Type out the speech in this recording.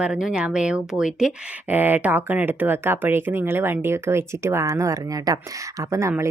പറഞ്ഞു ഞാൻ വേഗം പോയിട്ട് ടോക്കൺ എടുത്ത് വെക്കാം, അപ്പോഴേക്കും നിങ്ങൾ വണ്ടിയൊക്കെ വെച്ചിട്ട് വാന്ന് പറഞ്ഞു കേട്ടോ. അപ്പോൾ നമ്മൾ.